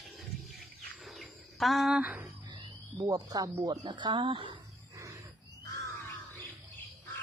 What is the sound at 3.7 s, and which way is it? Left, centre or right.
Speech, right.